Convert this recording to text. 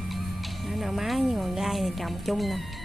Rau má với ngò gai thì trồng chung nè.